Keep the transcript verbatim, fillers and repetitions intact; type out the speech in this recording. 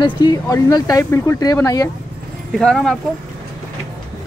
इसकी original type बिल्कुल tray बनाई है, दिखा रहा हूँ मैं आपको।